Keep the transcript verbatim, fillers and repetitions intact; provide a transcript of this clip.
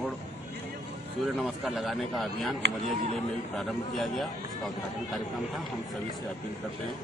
सूर्य नमस्कार लगाने का अभियान उमरिया जिले में भी प्रारंभ किया गया, उसका उद्घाटन कार्यक्रम था। हम सभी से अपील करते हैं।